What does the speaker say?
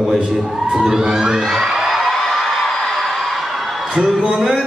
해주신 분들이 많은데 그거는.